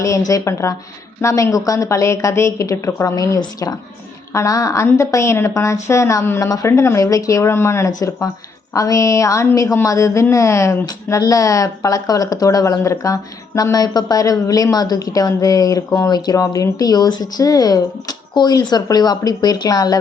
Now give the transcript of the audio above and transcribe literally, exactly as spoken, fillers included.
Enjoy பண்ணுறான், நாம் இங்கே உட்காந்து பழைய கதையை கேட்டுட்ருக்குறோமேன்னு யோசிக்கிறான். ஆனால் அந்த பையன் என்ன நினைப்பானா, ச்சே நம் நம்ம ஃப்ரெண்டு நம்மளை எவ்வளோ கேவலமாக நினச்சிருப்பான், அவன் ஆன்மீகம் அது இதுன்னு நல்ல பழக்க வழக்கத்தோடு வளர்ந்துருக்கான், நம்ம இப்போ பாரு விலை மாது கிட்ட வந்து இருக்கோம் வைக்கிறோம் அப்படின்ட்டு யோசித்து கோயில் சொற்பொழிவு அப்படி போயிருக்கலாம்ல.